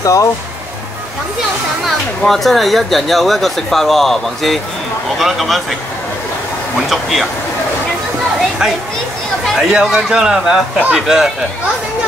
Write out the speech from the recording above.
到。咁先我想問。哇！真係一人有一個食法喎，宏志。我覺得咁樣食滿足啲啊！楊叔叔，你係啊，好緊張啦，係咪啊？係啦。我整咗。